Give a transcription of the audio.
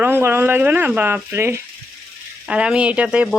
গরম গরম লাগবে না, বাপরে। আর আমি এটাতে।